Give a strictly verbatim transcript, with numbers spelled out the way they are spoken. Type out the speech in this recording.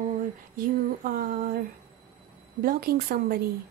Or you are blocking somebody.